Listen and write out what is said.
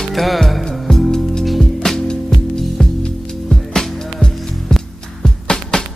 Duh.